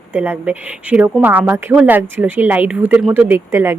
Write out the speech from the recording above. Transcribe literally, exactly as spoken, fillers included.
লাগবে, সেরকম আমাকেও লাগছিল, সেই লাইট ভূতের মতো দেখতে লাগছে।